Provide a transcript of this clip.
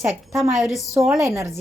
ശക്തമായ ഒരു soul energy.